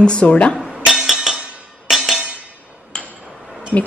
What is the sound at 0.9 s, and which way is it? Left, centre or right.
Music, centre.